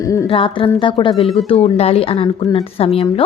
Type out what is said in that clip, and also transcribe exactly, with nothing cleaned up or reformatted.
రాత్రంతా కూడా వెలుగుతూ ఉండాలి అని అనుకున్న సమయంలో.